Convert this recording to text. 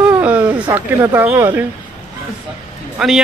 सकिन त अब अरे। अनि।